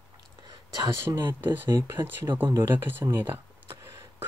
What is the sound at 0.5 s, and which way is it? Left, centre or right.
Whispering, right.